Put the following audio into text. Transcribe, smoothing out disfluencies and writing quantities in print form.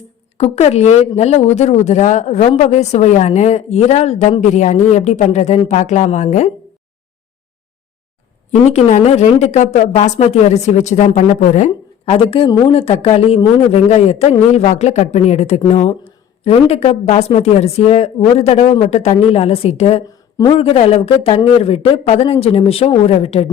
குக்கர்லேயே நல்ல உதிர் உதிரா ரொம்பவே சுவையான இறால் தம் பிரியாணி எப்படி பண்ணுறதுன்னு பார்க்கலாம் வாங்க. இன்னைக்கு நான் 2 கப் பாஸ்மதி அரிசி வச்சு தான் பண்ண போகிறேன். அதுக்கு 3 தக்காளி, 3 வெங்காயத்தை நீள் வாக்கில் கட் பண்ணி எடுத்துக்கணும். 2 கப் பாஸ்மதி அரிசியை ஒரு தடவை மட்டும் தண்ணியில் அலசிட்டு மூழ்கிற அளவுக்கு தண்ணீர் விட்டு 15 நிமிஷம் ஊற விட்டுடணும்.